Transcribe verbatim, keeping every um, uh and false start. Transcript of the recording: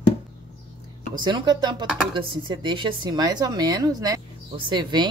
Você nunca tampa tudo assim, você deixa assim mais ou menos, né? Você vem.